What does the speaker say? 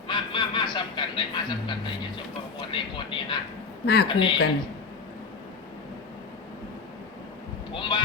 มาซ้ำกันเลยมาซ้ำกันเลยอย่าสมพงวดเลขงวดนี้นะ มาคู่กัน ผมว่า